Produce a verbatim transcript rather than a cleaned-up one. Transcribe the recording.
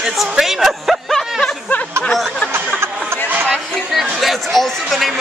It's famous. It should work. That's also the name.